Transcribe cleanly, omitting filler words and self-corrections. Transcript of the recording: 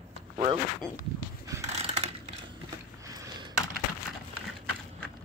Rosie.